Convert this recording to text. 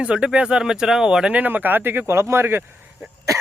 சொல்லிட்டு பேச ஆரம்பிச்சுறாங்க. உடனே நம்ம கார்த்திக்கு குழப்பமா இருக்கு.